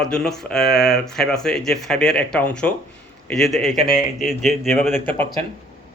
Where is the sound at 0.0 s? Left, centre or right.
Centre.